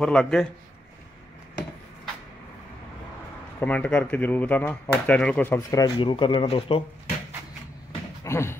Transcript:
लग गए, कमेंट करके ज़रूर बताना और चैनल को सब्सक्राइब जरूर कर लेना दोस्तों।